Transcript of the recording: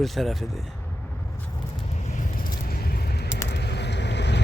Bir tərəfidir.